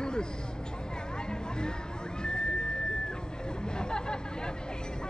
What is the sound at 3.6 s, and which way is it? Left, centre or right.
Chatter, left.